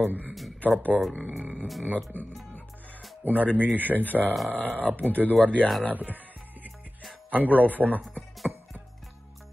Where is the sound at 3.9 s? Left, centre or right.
Left.